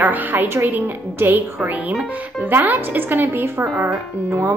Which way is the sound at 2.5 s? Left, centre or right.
Right.